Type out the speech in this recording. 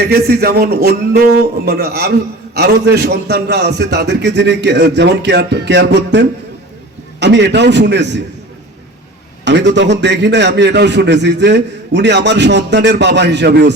দেখেছি যেমন অন্য মানে আরো যে সন্তানরা আছে তাদেরকে যিনি যেমন কেয়ার করতেন, আমি এটাও শুনেছি, আমি তো তখন দেখি নাই, আমি এটাও শুনেছি যে উনি আমার সন্তানের বাবা হিসাবেও।